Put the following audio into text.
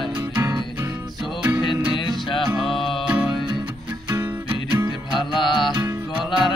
রে, চোখে নেশা হয়। পীড়িত ভালা গলার।